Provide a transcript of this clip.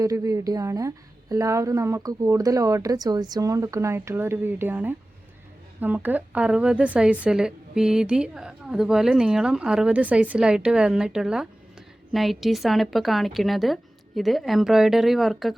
ഒരു വീഡിയോ ആണ്. എല്ലാവരും നമുക്ക് കൂടുതൽ ഓർഡർ ചോദിച്ചും കൊണ്ടിരിക്കുന്നതായിട്ടുള്ള ഒരു വീഡിയോ ആണ്. നമുക്ക് 60 സൈസിൽ വീതി അതുപോലെ നീളം 60 സൈസിലായിട്ട് വന്നിട്ടുള്ള നൈറ്റീസാണ് ഇപ്പോൾ കാണിക്കുന്നത്. ഇത് എംബ്രോയ്ഡറി വർക്ക്.